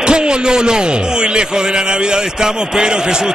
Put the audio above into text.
Cololo. Muy lejos de la Navidad estamos, pero Jesús.